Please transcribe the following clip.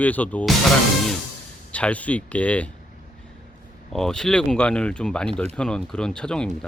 에서도 사람이 잘 수 있게 실내 공간을 좀 많이 넓혀 놓은 그런 차종입니다.